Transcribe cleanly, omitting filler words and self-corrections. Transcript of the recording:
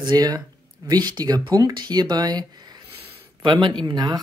Sehr wichtiger Punkt hierbei, weil man ihm nach.